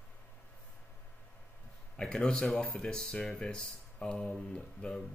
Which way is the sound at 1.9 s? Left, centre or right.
Centre.